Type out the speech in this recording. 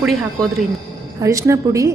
ಪುಡಿ ಹಾಕೋದ್ರಿಂದ ಅರಿಶಿನ ಪುಡಿ.